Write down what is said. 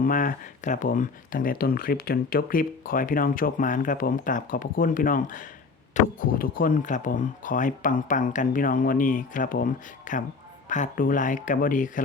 มาครับผมตั้งแต่ต้นคลิปจนจบคลิปขอให้พี่น้องโชคหมานครับผมกราบขอบพระคุณพี่น้อง ทุกคู่ทุกคนครับผมขอให้ปังๆกันพี่น้องงวดนี้ครับผมครับพลาดดูไลค์กับบ่ดีครับ